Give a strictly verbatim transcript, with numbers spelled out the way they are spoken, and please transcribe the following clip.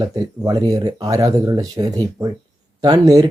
വളരെയേറെ ആരാധകരുള്ള ശ്വേത ഇപ്പോൾ താൻ നേരിട്ട.